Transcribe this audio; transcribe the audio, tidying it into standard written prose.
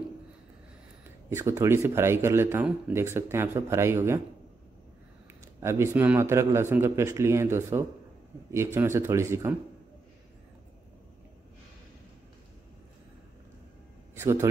इसको थोड़ी सी फ्राई कर लेता हूँ। देख सकते हैं आप सब, फ्राई हो गया। अब इसमें हम अदरक लहसुन का पेस्ट लिए हैं दोस्तों, एक चम्मच से थोड़ी सी कम। इसको थोड़ी।